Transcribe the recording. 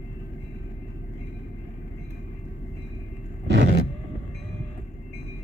(no speech)